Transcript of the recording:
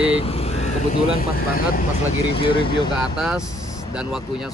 Kebetulan pas banget pas lagi review-review ke atas dan waktunya.